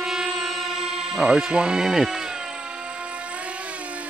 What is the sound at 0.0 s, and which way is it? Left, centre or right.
Music, centre.